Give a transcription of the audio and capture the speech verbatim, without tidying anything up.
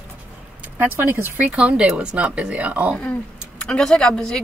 That's funny because Free Cone Day was not busy at all. Mm-mm. I guess I got busy.